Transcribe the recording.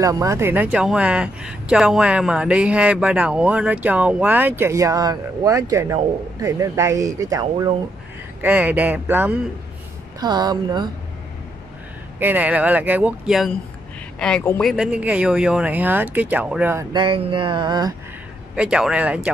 Lùm thì nó cho hoa mà đi hai ba đầu nó cho quá trời giờ quá trời nụ thì nó đầy cái chậu luôn. Cây này đẹp lắm, thơm nữa. Cây này là gọi là cây quốc dân, ai cũng biết đến cái cây vô vô này hết. Cái chậu rồi đang cái chậu này là chậu.